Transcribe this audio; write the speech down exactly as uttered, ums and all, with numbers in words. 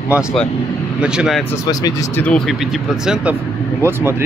Масло начинается с восьмидесяти двух и пяти процентов. Вот смотрите.